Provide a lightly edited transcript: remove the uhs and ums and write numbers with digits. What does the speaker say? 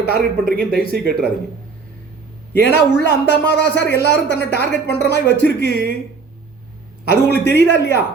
Target பண்றீங்கன்னு தயவு செய்து கேட்டுறாதீங்க. ஏன்னா உள்ள அந்த அம்மா தான் சார் எல்லாரும் தன்னை டார்கெட் பண்ற மாதிரி வச்சிருக்கு. அது உங்களுக்கு தெரியுதா இல்லையா?